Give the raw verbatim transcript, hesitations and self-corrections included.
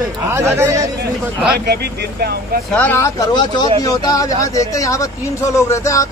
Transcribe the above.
आज अगर ये मैं कभी दिन पे आऊंगा। सर, आप करवा चौथ नहीं होता, आप यहाँ देखते हैं, यहाँ पर तीन सौ लोग रहते हैं। आप।